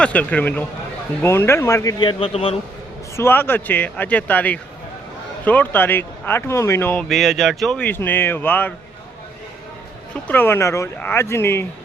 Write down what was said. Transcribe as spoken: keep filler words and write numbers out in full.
નમસ્કાર ખેડૂત મિત્રો, ગોંડલ માર્કેટ યાર્ડમાં તમારું સ્વાગત છે. આજે તારીખ સોળ તારીખ આઠમો મહિનો બે હજાર ચોવીસને વાર શુક્રવારના રોજ આજની.